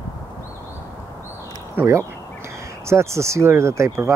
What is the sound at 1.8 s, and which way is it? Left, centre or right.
Speech, right.